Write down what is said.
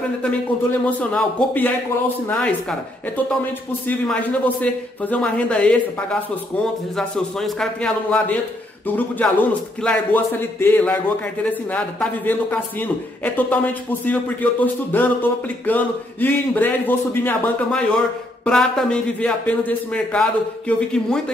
Aprender também controle emocional, copiar e colar os sinais, cara. É totalmente possível. Imagina você fazer uma renda extra, pagar suas contas, realizar seus sonhos. Cara, tem aluno lá dentro do grupo de alunos que largou a CLT, largou a carteira assinada, tá vivendo o cassino. É totalmente possível porque eu tô estudando, tô aplicando e em breve vou subir minha banca maior pra também viver apenas desse mercado que eu vi que muita